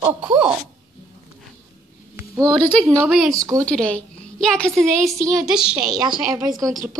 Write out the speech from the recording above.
Oh, cool. Well, there's like nobody in school today. Yeah, because today is senior dish day. That's why everybody's going to the pool.